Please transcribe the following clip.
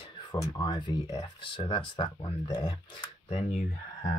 From IVF. So that's that one there. Then you have